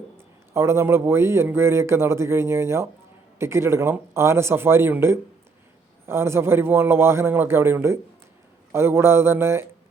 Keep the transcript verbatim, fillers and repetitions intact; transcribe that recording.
അവിടെ നമ്മൾ പോയി എൻക്വയറിയൊക്കെ നടത്തി കഴിഞ്ഞ് കഴിഞ്ഞാൽ ടിക്കറ്റ് എടുക്കണം. ആന സഫാരിയുണ്ട്. ആന സഫാരി പോകാനുള്ള വാഹനങ്ങളൊക്കെ അവിടെയുണ്ട്. അതുകൂടാതെ തന്നെ.